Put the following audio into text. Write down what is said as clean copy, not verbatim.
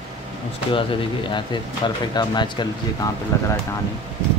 उसके बाद से देखिए ऐसे परफेक्ट आप मैच कर लीजिए कहाँ पे लग रहा है कहाँ नहीं।